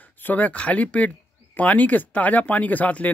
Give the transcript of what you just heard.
सुबह खाली पेट पानी के, ताज़ा पानी के साथ लेना।